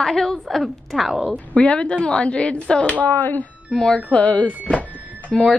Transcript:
Piles of towels. We haven't done laundry in so long. More clothes, more